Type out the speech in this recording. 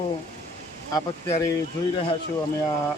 આપ અત્યારે જોઈ રહ્યા છો, અમે આ.